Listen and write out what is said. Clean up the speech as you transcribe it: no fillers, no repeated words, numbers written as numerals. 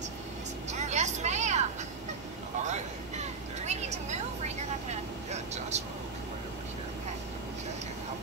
Yes, ma'am. All right. Do we need to move or you're not gonna? Yeah, Joshua will come right over here. Okay. Okay. How